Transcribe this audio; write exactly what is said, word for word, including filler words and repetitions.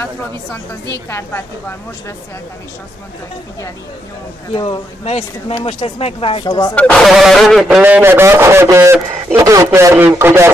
Viszont az Kárpátival most beszéltem, és azt mondta, hogy figyeli, nyomon. Jó, mert, ezt, mert most ez megváltozott. Szóval a rövid lényeg az, hogy időt nyerjünk ugye.